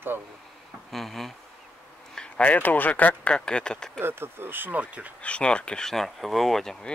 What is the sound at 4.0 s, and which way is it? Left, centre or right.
Speech, right.